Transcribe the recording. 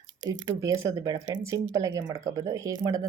ಇಟ್ಟು ಬೇಯಿಸೋದು ಬೇಡ ಫ್ರೆಂಡ್ಸ್, ಸಿಂಪಲಾಗಿ ಮಾಡ್ಕೋಬೋದು. ಹೇಗೆ ಮಾಡೋದು?